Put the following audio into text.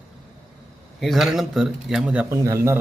हे झाल्यानंतर यामध्ये आपण घालणार.